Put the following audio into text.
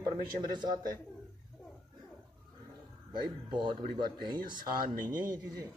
परमेश्वर मेरे साथ है। भाई बहुत बड़ी बात है, ये आसान नहीं है ये चीजें।